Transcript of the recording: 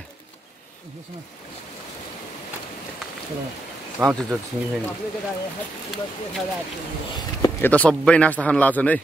यता सबै नास्ता खान लाग्छन् है।